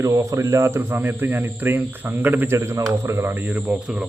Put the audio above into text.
ഒരു ഓഫർ ഇല്ലാത്തൊരു സമയത്ത് ഞാൻ ഇത്രയും സംഘടിപ്പിച്ചെടുക്കുന്ന ഓഫറുകളാണ് ഈ ഒരു ബോക്സുകളൊക്കെ.